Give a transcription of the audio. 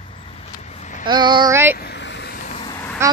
Alright.